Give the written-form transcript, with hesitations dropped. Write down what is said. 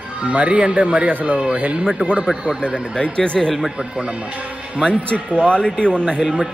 మరీ అంటే మరీ అసలు హెల్మెట్ కూడా పెట్టుకోవట్లేదండి. దయచేసి హెల్మెట్ పెట్టుకోండి అమ్మా. మంచి క్వాలిటీ ఉన్న హెల్మెట్.